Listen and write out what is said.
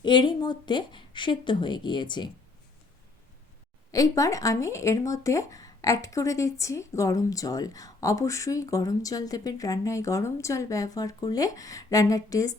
এরই মধ্যে সেদ্ধ হয়ে গিয়েছে। এইবার আমি এর মধ্যে অ্যাড করে দিচ্ছি গরম জল। অবশ্যই গরম জল দেবেন রান্নায়। গরম জল ব্যবহার করলে রান্নার টেস্ট